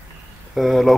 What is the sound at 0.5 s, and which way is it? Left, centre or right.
Speech, centre.